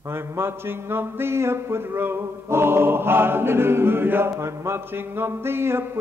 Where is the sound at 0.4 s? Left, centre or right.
Right.